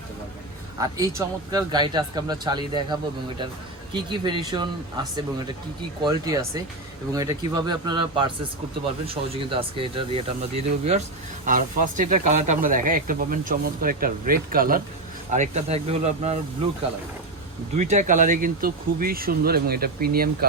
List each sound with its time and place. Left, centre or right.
0.8 s speech: centre
17.7 s speech: right